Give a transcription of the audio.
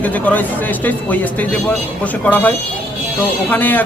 যে করা হয় স্টেজ, ওই স্টেজে বসে করা হয়। তো ওখানে।